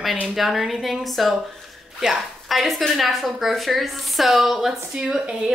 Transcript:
My name down or anything. So yeah, I just go to Natural Grocers. So let's do a